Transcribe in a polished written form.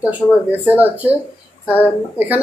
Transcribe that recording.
সময় ভেসেল আছে এখানে।